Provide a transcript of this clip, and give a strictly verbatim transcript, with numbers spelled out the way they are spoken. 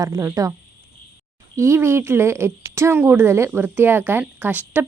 കേട്ടോ. ഈ വീട്ടിൽ ഏറ്റവും കൂടുതൽ വൃത്തിയാക്കാൻ കഷ്ട.